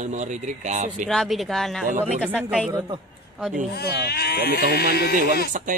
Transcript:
Mga ridri, grabe. Sus, grabe daghan na. Wa may kasakay gud. Oh, Domingo. Wa mi kahuman gud eh, wa mi kasakay.